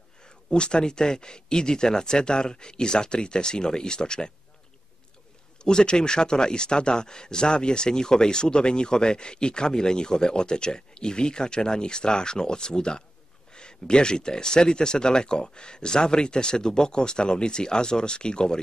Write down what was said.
Ustanite, idite na Cedar i zatrite sinove istočne. Uzet će im šatora i stada, zavjese njihove i sudove njihove i kamile njihove oteće i vikat će na njih strašno od svuda. Bježite, selite se daleko, zavrite se duboko, stanovnici Azorski, govori.